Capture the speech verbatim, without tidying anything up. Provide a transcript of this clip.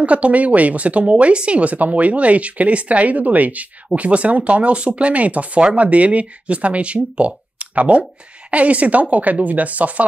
Nunca tomei whey. Você tomou whey sim, você tomou whey no leite, porque ele é extraído do leite. O que você não toma é o suplemento, a forma dele justamente em pó, tá bom? É isso então, qualquer dúvida é só falar.